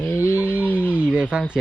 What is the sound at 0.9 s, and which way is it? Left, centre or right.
Speech, right.